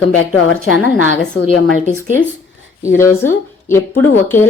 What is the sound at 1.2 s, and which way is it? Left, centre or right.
Speech, left.